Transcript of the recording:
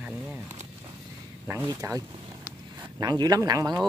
Hành nha. Nặng như trời. Nặng dữ lắm, nặng bạn ơi.